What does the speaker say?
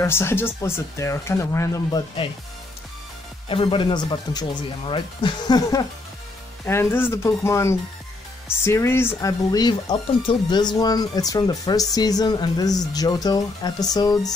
So I just placed it there, kind of random, but hey, everybody knows about ControlZ, am I right? And this is the Pokemon series, I believe, up until this one. It's from the first season, and this is Johto episodes.